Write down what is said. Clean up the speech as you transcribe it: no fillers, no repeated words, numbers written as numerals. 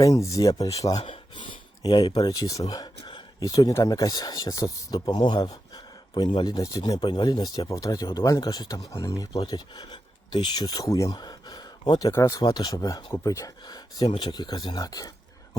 Пенсія прийшла. Я її перечислив. І сьогодні там якась ще соцдопомога по інвалідності, не по інвалідності, а по втраті годувальника, щось там вони мені платять 1000 з хуєм. От якраз хватить, щоб купити семечок і казинаки.